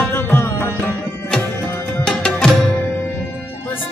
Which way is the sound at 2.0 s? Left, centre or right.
Centre.